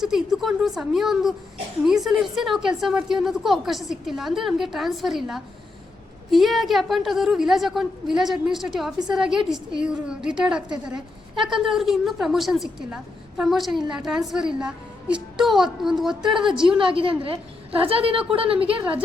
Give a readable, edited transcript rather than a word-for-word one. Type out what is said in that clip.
ಜೊತೆ ಇದ್ದುಕೊಂಡು ಸಮಯ ಒಂದು ಮೀಸಲಿರಿಸಿ ನಾವು ಕೆಲಸ ಮಾಡ್ತೀವಿ ಅನ್ನೋದಕ್ಕೂ ಅವಕಾಶ ಸಿಗ್ತಿಲ್ಲ. ಅಂದರೆ ನಮಗೆ ಟ್ರಾನ್ಸ್ಫರ್ ಇಲ್ಲ. PA ಆಗಿ ಅಪಾಯಿಂಟ್ ಆದವರು village administrative officer ಆಗಿಯೇ ಇವರು ರಿಟೈರ್ಡ್ ಆಗ್ತಾ ಇದ್ದಾರೆ. ಯಾಕಂದರೆ ಅವ್ರಿಗೆ ಇನ್ನೂ ಪ್ರಮೋಷನ್ ಸಿಗ್ತಿಲ್ಲ, ಪ್ರಮೋಷನ್ ಇಲ್ಲ, ಟ್ರಾನ್ಸ್ಫರ್ ಇಲ್ಲ. ಇಷ್ಟು ಒಂದು ಒತ್ತಡದ ಜೀವನ ಆಗಿದೆ. ಅಂದರೆ ರಜಾ ದಿನ ಕೂಡ ನಮಗೆ ರಜಾ.